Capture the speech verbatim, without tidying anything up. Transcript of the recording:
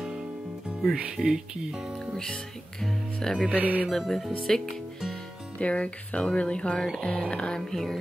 We're shaky. We're sick. So everybody we live with is sick. Derek fell really hard and I'm here.